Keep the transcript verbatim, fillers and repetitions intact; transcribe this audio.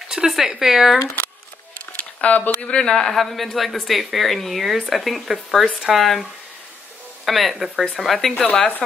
To the state fair. Uh, believe it or not, I haven't been to like the state fair in years. I think the first time, I meant the first time, I think the last time